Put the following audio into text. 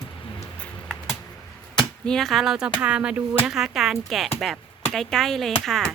นี่นะคะเราจะพามาดูนะคะ การแกะแบบใกล้ๆเลยค่ะ